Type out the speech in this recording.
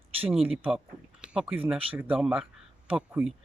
Czynili pokój. Pokój w naszych domach, pokój.